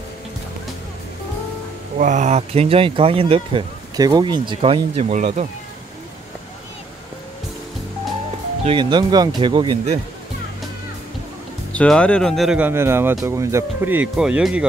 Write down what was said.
와, 굉장히 강이 넓어요. 계곡인지 강인지 몰라도 여기 능강 계곡인데 저 아래로 내려가면 아마 조금 이제 풀이 있고 여기가